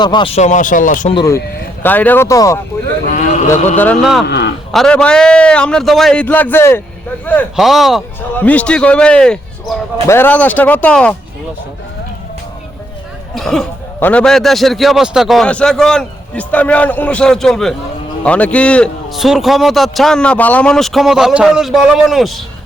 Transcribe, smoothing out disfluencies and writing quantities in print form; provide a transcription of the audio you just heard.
500, মাশাআল্লাহ সুন্দর। হই। এটা কত? এটা কত না? আরে ভাই, আপনার তো ভাই ঈদ লাগছে। হ্যাঁ, মিষ্টি কই ভাই? ভাই রাজহাঁসটা কত? অনেক ভাই, দেশের কি অবস্থা কোন? দেশ এখন ইসলামী আইন অনুসারে চলবে। অনেক কি সুর ক্ষমতা চান না বালা মানুষ ক্ষমতা চান? ভালো মানুষ, ভালো মানুষ।